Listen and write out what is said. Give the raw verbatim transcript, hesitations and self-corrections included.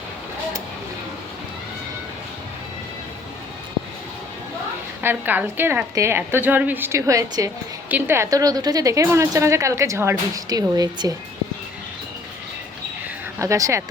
আর কালকে রাতে এত ঝড় বৃষ্টি হয়েছে, কিন্তু এত রোদ উঠেছে দেখেই মনে হচ্ছে না যে কালকে ঝড় বৃষ্টি হয়েছে। আকাশে এত।